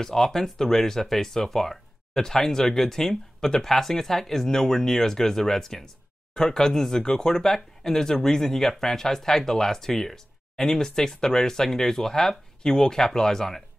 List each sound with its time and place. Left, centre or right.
0.0 s speech: centre